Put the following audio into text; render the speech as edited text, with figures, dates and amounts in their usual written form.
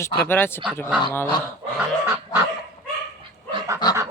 Прибиратися по-любому, але.